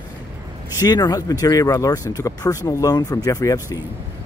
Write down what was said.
She and her husband, Terje Rød-Larsen, took a personal loan from Jeffrey Epstein.